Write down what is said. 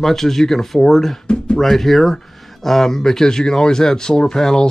Much as you can afford right here, because you can always add solar panels.